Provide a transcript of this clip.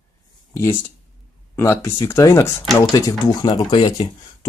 Есть надпись Victorinox на вот этих двух на рукояти.